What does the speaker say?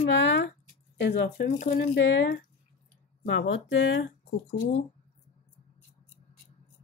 و اضافه می‌کنیم به مواد کوکو.